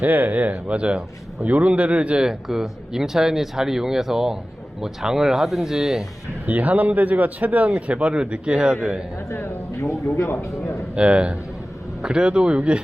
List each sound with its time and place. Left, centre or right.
0.0 s speech: right
2.5 s speech: centre
6.4 s speech: right
9.3 s a man's voice: left
10.9 s speech: centre